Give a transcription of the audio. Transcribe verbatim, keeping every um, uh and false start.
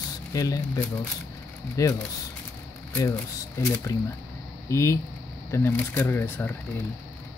L, B dos, D dos, P dos, L', y tenemos que regresar el